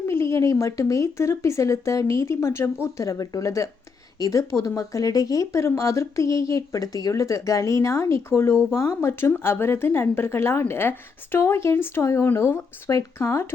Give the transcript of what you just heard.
மில்லியனை மட்டுமே திருப்பி செலுத்த நீதிமன்றம் உத்தரவிட்டுள்ளது. இது பொதுமக்களிடையே பெரும் அதிருப்தியை ஏற்படுத்தியுள்ளது. கலீனா நிக்கோலோவா மற்றும் அவரது நண்பர்களான ஸ்டோயன் ஸ்டோயோனோவ், ஸ்வெட்கா.